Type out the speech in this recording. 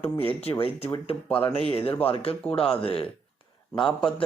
ஏற்றி வைத்துவிட்டு பலனை எதிர்பார்க்க கூடாது. 48.